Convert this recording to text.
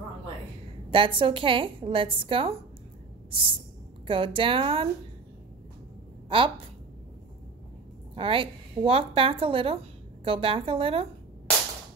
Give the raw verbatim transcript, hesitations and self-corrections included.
Wrong way. That's okay. Let's go. Go down, up. All right. Walk back a little. Go back a little.